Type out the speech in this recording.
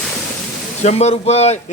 100 रुपये.